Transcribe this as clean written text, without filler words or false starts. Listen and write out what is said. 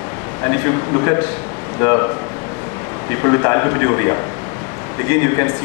And if you look at the people with albuminuria, again you can see